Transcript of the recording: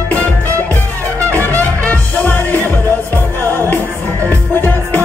Nobody here but us smokers. We just.